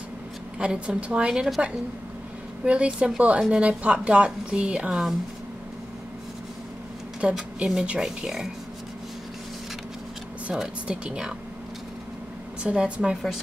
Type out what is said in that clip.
Added some twine and a button. Really simple, and then I pop dot the image right here, so it's sticking out. So that's my first.